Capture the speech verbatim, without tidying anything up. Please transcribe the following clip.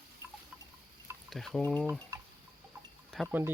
แต่คง ทับวัน